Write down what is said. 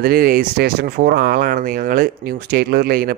അതിൽ registration four ആളാണ് നിങ്ങൾ ന്യൂ സ്റ്റേറ്റിലൊരു ലൈനപ്പ്.